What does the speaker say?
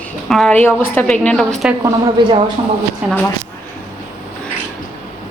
আর এই অবস্থা, প্রেগনেন্ট অবস্থায় কোনোভাবে যাওয়া সম্ভব হচ্ছে না আমার।